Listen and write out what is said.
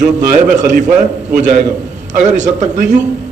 जो नायब खलीफा है वो जाएगा। अगर इस हद तक नहीं हो।